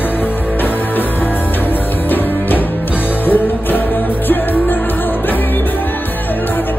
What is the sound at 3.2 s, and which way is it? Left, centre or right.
Music, left.